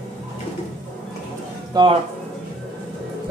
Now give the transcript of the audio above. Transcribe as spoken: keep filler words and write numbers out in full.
Star.